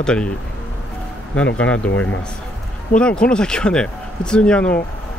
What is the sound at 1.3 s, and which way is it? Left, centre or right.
Speech, centre.